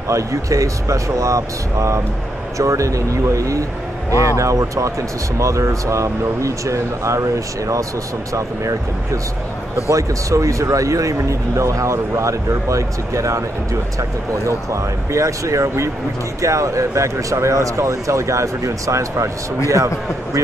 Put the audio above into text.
UK Special Ops, Jordan and UAE, wow. And now we're talking to some others, Norwegian, Irish, and also some South American, because the bike is so easy to ride. You don't even need to know how to ride a dirt bike to get on it and do a technical hill climb. We actually are, we geek out back in the shop. I always call it and tell the guys we're doing science projects. So we have